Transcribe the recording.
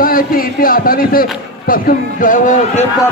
है कि इतनी आसानी से पश्चिम जो है वो गेम को।